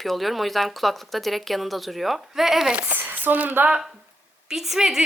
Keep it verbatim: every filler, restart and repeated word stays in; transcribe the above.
Oluyorum. O yüzden kulaklık da direkt yanında duruyor. Ve evet, sonunda bitmedi.